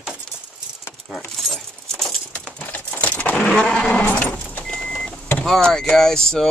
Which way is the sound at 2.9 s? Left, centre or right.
Left.